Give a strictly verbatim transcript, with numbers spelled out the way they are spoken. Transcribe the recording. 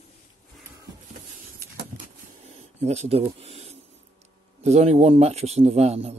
Yeah, that's a double. There's only one mattress in the van at the